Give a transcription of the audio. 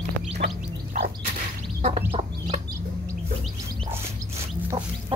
(no speech)